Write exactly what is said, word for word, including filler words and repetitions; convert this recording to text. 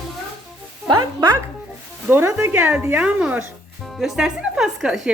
Bak bak. Dora da geldi Yağmur. Göstersene Pascal şey.